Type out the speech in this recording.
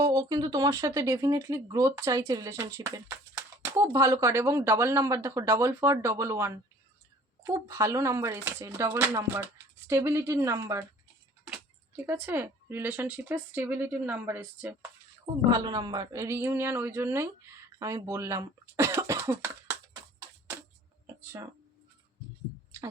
ও কিন্তু তোমার সাথে ডেফিনেটলি গ্রোথ চাইছে রিলেশনশিপের। খুব ভালো কার্ড এবং ডাবল নাম্বার দেখো, 4411, খুব ভালো নাম্বার এসছে, ডাবল নাম্বার, স্টেবিলিটির নাম্বার, ঠিক আছে? রিলেশনশিপের স্টেবিলিটির নাম্বার এসছে, খুব ভালো নাম্বার। রিইউনিয়ন ওই জন্যই আমি বললাম। আচ্ছা।